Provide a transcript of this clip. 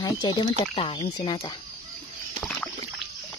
หายใจเดี๋ยวมันจะตายจั่งซี้นะจ้ะ